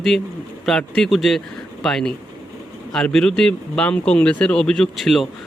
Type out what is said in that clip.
প্রার্থী খুঁজে পায়নি। আর বিরোধী বাম কংগ্রেসের অভিযোগ ছিল।